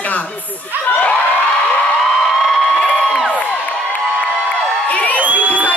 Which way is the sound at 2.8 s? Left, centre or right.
Centre.